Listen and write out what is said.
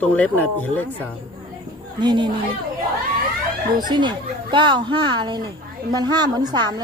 ตรงเล็บนะเห็นเลข 3 นี่นี่นี่ ดูสินี่ 95 อะไรนี่ มัน 5 เหมือน 3 เลย